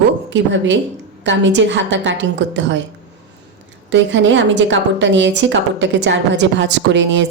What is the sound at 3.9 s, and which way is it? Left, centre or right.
A woman's voice, right.